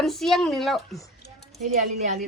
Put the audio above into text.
เสียงนี่แล้ว Lilia, Lilia.